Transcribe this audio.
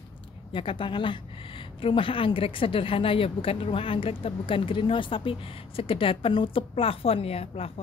Ya katakanlah rumah anggrek sederhana ya, bukan rumah anggrek, bukan greenhouse, tapi sekedar penutup plafon ya, plafon.